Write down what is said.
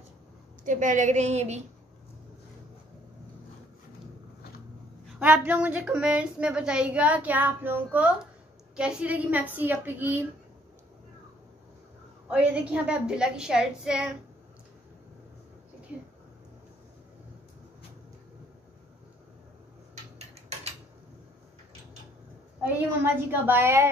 तो प्यारे लग रहे हैं ये भी। और आप लोग मुझे कमेंट्स में बताइएगा क्या आप लोगों को कैसी लगी मैक्सी आपकी। और ये देखिए यहाँ पे अब्दुल्ला की शर्ट्स हैं, देखिए। और ये मम्मा जी का बाया है।